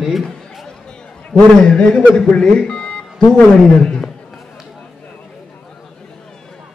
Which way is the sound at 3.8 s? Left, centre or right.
Centre.